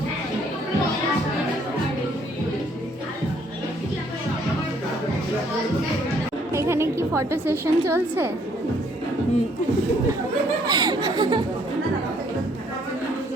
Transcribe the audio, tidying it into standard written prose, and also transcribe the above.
এখানে কি photo session চলছে?